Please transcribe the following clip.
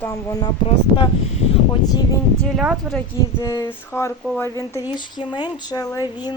Там вона просто оці вентилятор, який з Харкова, він трішки менше, але він.